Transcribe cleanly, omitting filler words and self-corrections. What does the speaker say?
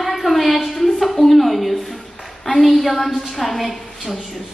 Her kamerayı açtığımda sen oyun oynuyorsun. Anneyi yalancı çıkarmaya çalışıyorsun.